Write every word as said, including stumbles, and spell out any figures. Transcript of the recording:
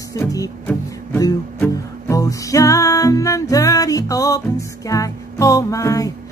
To deep blue ocean under the open sky. Oh my.